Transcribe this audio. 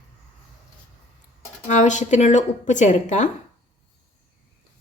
ആവശ്യത്തിനുള്ള ഉപ്പ് ചേർക്കാം.